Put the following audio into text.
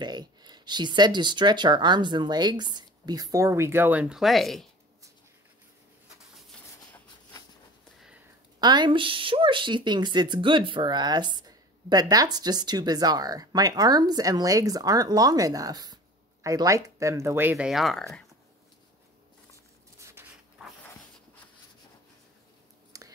She said to stretch our arms and legs before we go and play. I'm sure she thinks it's good for us, but that's just too bizarre. My arms and legs aren't long enough. I like them the way they are.